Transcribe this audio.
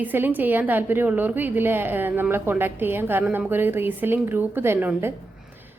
Reselling ചെയ്യാൻ താല്പര്യമുള്ളവർക്ക് ഇതിൽ നമ്മളെ കോൺടാക്ട് ചെയ്യാം. കാരണം നമുക്കൊരു റീസെല്ലിംഗ് ഗ്രൂപ്പ് തന്നെ ഉണ്ട്.